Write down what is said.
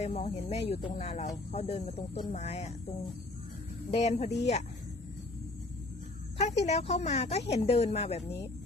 มองเห็นแม่อยู่ตรงนาเราเขาเดินมาตรงต้นไม้อะตรง แดนพอดีอะ ครั้งที่แล้วเข้ามาก็เห็นเดินมาแบบนี้